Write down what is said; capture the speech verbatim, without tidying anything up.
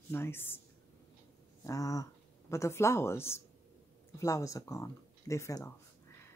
Nice. Uh, but the flowers, the flowers are gone. They fell off.